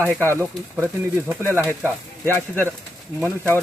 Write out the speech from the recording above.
आहे का? लोकप्रतिनिधी झोपलेला आहेत का? हे अशी जर मनुष्यावर.